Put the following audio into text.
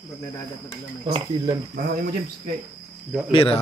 Murag na dagat na gamay. Pastilan. Bahaw mo James kay Bira.